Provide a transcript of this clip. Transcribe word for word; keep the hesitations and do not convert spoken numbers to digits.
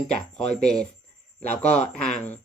จาก Coinbase แล้วก็ทาง